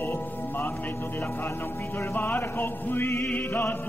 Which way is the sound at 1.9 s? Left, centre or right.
Left.